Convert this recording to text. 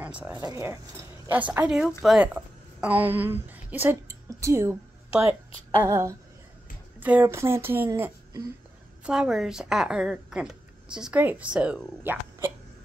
That are here. Yes, I do, but, yes, I do, but, they're planting flowers at our grandpa's grave, so, yeah.